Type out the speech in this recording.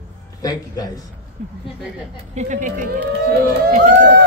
Thank you, guys.